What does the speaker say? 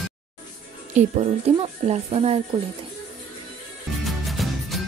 Y por último, la zona del culete.